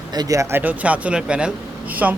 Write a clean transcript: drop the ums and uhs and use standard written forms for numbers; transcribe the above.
এই যে এটা হচ্ছে আঁচলের প্যানেল।